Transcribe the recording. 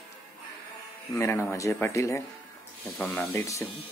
मेरा नाम अजय पाटिल है, मैं फ्रॉम नांदेड़ से हूँ।